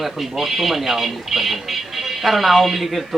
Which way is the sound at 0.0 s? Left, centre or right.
Centre.